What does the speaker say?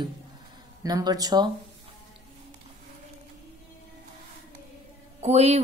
number 6, કોઈ